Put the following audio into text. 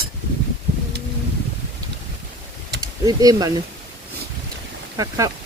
อิ่มๆบัดนี้ พักครับ